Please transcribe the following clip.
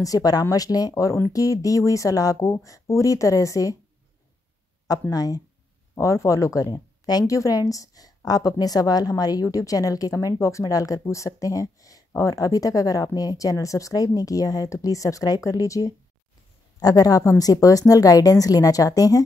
उनसे परामर्श लें और उनकी दी हुई सलाह को पूरी तरह से अपनाएं और फॉलो करें। Thank you friends. आप अपने सवाल हमारे यूट्यूब चैनल के कमेंट बॉक्स में डालकर पूछ सकते हैं और अभी तक अगर आपने चैनल सब्सक्राइब नहीं किया है तो प्लीज़ सब्सक्राइब कर लीजिए। अगर आप हमसे पर्सनल गाइडेंस लेना चाहते हैं।